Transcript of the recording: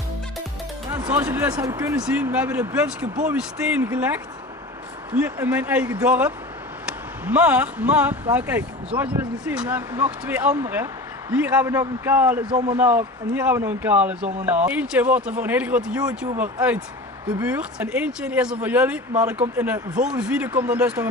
Ja, zoals jullie dus hebben kunnen zien, we hebben de Bufske Bobby steen gelegd. Hier in mijn eigen dorp. Maar, nou kijk, zoals jullie dus zien, we hebben nog twee andere. Hier hebben we nog een kale zonder naam en hier hebben we nog een kale zonder naam. Eentje wordt er voor een hele grote YouTuber uit de buurt. En eentje die is er voor jullie, maar er komt in de volgende video komt er dus nog een